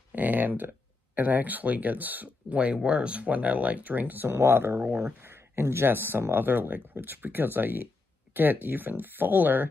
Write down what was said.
And it actually gets way worse when I like drink some water or ingest some other liquids, because I get even fuller.